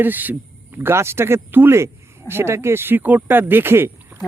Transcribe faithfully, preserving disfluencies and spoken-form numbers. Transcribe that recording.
গাছটাকে তুলে সেটাকে শিকড়টা দেখে।